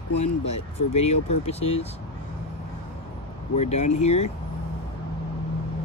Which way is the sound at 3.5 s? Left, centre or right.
Left.